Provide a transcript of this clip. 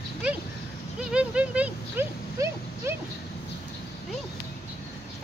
วิ่งวิ่งวิ่งวิ่งวิ่งวิ่งวิ่งวิ่งวิ่ง.